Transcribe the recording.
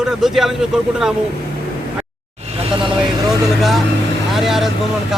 రద్దు చేయాలని కోరుకుంటున్నాము. గత 45 రోజులుగా ఆర్ఆర్ఎస్ భూములను.